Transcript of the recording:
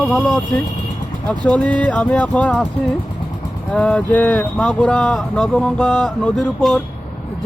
ভালো আছি। অ্যাকচুয়ালি আমি এখন আছি যে মাগুরা নবগঙ্গা নদীর উপর।